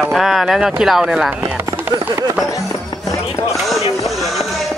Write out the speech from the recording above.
แหนมยอขี้เหล้านี่ล่ะ แม่น